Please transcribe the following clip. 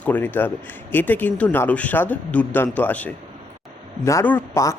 করে নিতে হবে। এতে কিন্তু নাড়ুর স্বাদ দুর্দান্ত আসে। নাড়ুর পাক।